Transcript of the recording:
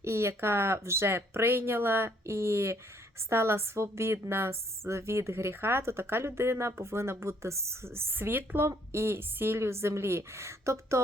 І яка вже прийняла і стала свобідна від гріха, то така людина повинна бути світлом і сіллю землі. Тобто